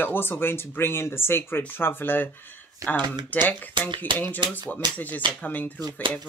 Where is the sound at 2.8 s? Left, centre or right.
Right.